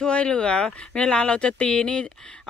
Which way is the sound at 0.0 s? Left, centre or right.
Centre.